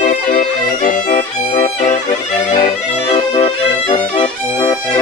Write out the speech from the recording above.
(no speech)